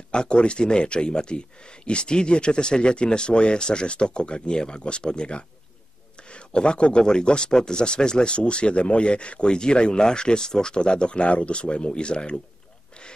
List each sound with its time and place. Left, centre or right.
0.1 s speech: left